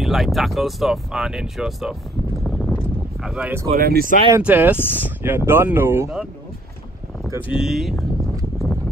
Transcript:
Light tackle stuff and inshore stuff. As I just call him the scientist, you don't know. Because he